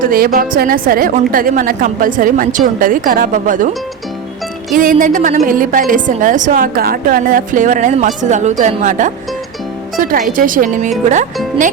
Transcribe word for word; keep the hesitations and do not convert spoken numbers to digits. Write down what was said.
ఏ box అయినా సరే ఉంటుంది మనకు కంపల్సరీ, మంచిగా ఉంటుంది, ఖరాబ్ అవ్వదు. ఇది ఏంటంటే మనం ఎల్లిపాయలు వేస్తాం కదా, సో ఆ ఘాటు అనేది, ఆ ఫ్లేవర్ అనేది మస్తు తగులుతుంది అనమాట. సో ట్రై చేసేయండి మీరు కూడా. నెక్స్ట్.